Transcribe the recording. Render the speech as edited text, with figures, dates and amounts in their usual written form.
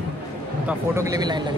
तो फ़ोटो के लिए भी लाइन लग।